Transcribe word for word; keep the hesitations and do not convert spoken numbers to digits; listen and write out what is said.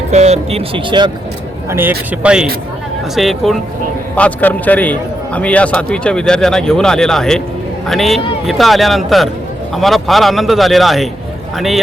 एक तीन शिक्षक आणि एक शिपाई असे एकूण पाच कर्मचारी आम्ही या सातवीच्या विद्यार्थ्यांना घेऊन आलेला आहे आणि इथं आल्यानंतर आम्हाला फार आनंद झालेला आहे आणि.